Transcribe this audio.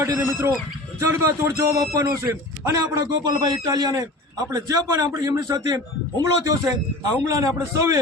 મિત્રો જડબાતોડ જવાબ આપવાનો છે. અને આપણા ગોપાલભાઈ ઇટાલિયાને આપણે જે પણ આપણે એમની સાથે હુમલો થયો છે, આ હુમલાને આપણે સૌએ.